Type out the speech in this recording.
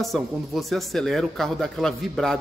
Quando você acelera, o carro dá aquela vibrada.